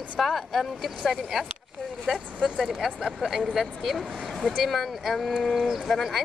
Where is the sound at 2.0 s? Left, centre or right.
Right.